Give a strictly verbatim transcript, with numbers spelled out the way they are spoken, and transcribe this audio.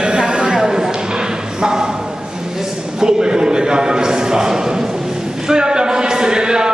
Ancora ora. Ma come collegare questi fatti? Noi abbiamo visto che le